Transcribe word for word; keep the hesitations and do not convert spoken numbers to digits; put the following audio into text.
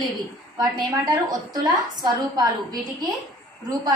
ఇవి. వాటిని ఏమంటారు? ఒత్తుల స్వరూపాలు. వీటికి రూపాలు.